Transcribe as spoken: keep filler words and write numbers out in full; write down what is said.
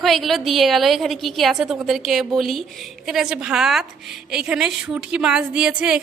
এগুলো দিয়ে গেল। এখানে কি কি আছে তোমাদেরকে বলি। এখানে আছে ভাত, এইখানে শুটকি মাছ দিয়েছে।